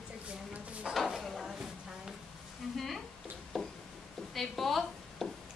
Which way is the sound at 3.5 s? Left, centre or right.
Centre.